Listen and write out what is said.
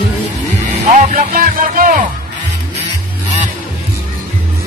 Oh, pelan-pelan, Marco.